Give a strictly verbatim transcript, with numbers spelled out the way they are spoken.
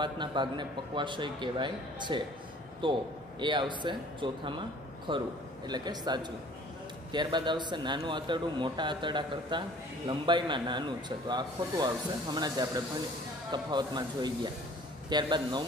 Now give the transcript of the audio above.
શરૂઆતના ભાગને પક્વાશય કહેવાય છે. તો એ આવશે ચોથામાં ખરું, એટલે કે સાચું. ત્યારબાદ આવશે નાનું આંતરડું મોટા આંતરડા કરતાં લંબાઈમાં નાનું છે, તો આ ખોટું આવશે, હમણાં જ આપણે ભણી તફાવતમાં જોઈ ગયા. ત્યારબાદ નવ.